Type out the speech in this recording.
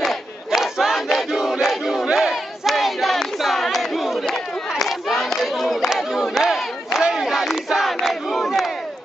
اسفند دونه دونه، سید علی سرنگونه. اسفند دونه دونه، سید علی سرنگونه.